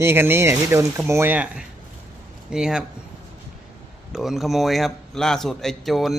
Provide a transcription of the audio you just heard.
นี่คันนี้เนี่ยที่โดนขโมยอ่ะ นี่ครับ โดนขโมยครับ ล่าสุดไอ้โจร